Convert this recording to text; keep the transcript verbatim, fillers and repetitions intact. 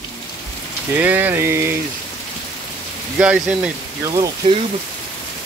Kitties. You guys in the, your little tube?